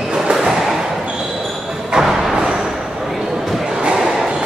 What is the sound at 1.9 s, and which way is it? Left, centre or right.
Music, centre.